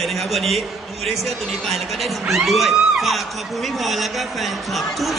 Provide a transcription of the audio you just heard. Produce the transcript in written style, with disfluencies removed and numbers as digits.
นะครับวันนี้น้องได้เสื้อตัวนี้ไปแล้วก็ได้ทำบุญด้วย ฝากขอบคุณพี่พรแล้วก็แฟนคลับทุก